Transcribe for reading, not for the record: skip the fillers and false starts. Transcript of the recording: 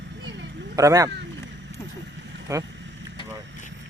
อร่อยไหมครับ อร่อย